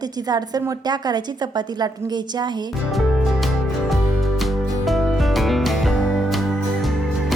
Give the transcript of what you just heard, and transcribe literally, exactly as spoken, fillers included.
त्याची जाडसर मोठ्या आकाराची चपाती लाटून घ्यायची आहे.